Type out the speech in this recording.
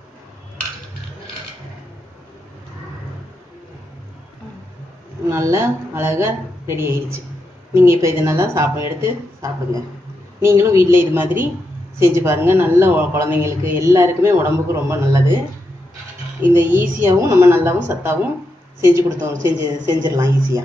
நல்லா அழகாக ரெடி ஆயிடுச்சு. நீங்கள் இப்போ இதை நல்லா எடுத்து சாப்பிடுங்க. நீங்களும் வீட்டில் இது மாதிரி செஞ்சு பாருங்கள். நல்ல குழந்தைங்களுக்கு எல்லாருக்குமே உடம்புக்கு ரொம்ப நல்லது. இந்த ஈஸியாகவும் நம்ம நல்லாவும் சத்தாகவும் செஞ்சு கொடுத்தோம், செஞ்சிடலாம் ஈஸியாக.